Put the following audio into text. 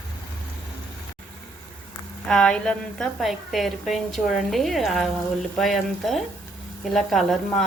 Oil అంతా పైకి తేరిపోయింది చూడండి. ఆ ఉల్లిపాయ అంతా ఇలా కలర్.